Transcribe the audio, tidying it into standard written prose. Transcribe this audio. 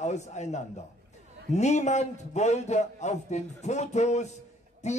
Auseinander. Niemand wollte auf den Fotos, die